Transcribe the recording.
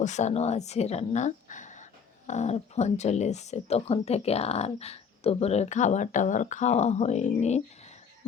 বসানো আছে রান্না, আর ফোন চলে এসছে। তখন থেকে আর দুপুরের খাবার টাবার খাওয়া হয়নি।